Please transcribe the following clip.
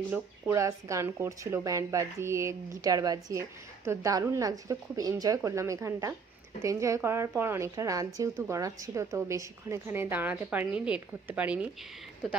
এগুলো কোরাস গান করছিল, ব্যান্ড বাজিয়ে, গিটার বাজিয়ে, তো দারুণ লাগছিল, খুব এনজয় করলাম এখানটা। তো এনজয় করার পর অনেকটা রাত যেহেতু গড়াচ্ছিল, তো বেশিক্ষণ এখানে দাঁড়াতে পারিনি, লেট করতে পারিনি। তো।